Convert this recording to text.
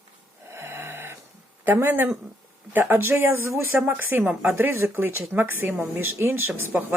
Та адже я звуся Максимом, а Дризу кличуть Максимом, між іншим.